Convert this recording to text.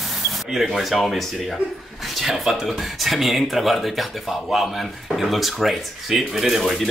Capire come siamo messi, raga. Cioè, ho fatto. Sammy entra, guarda il piatto e fa: "Wow man, it looks great." Sì, vedete voi, dite.